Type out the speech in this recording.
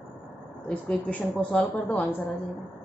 तो इसको इक्वेशन को सॉल्व कर दो, आंसर आ जाएगा।